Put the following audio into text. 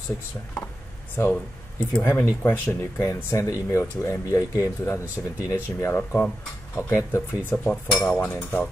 6, right? So if you have any question, you can send the email to nbagame2017@gmail.com or get the free support for round 1 and round